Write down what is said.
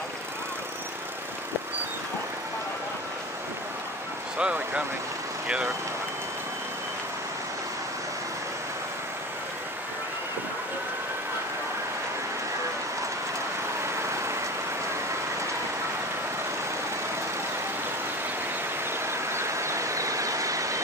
Slowly coming together at night.